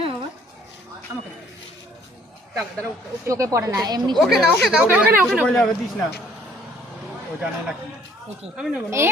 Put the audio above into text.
চোখে পড়ে না এমনি। ওকে না, ওকে না, ওকে না, ওকে না। পড়ে যাবে, দিস না, ও জানে না কি। আমি নেবো না।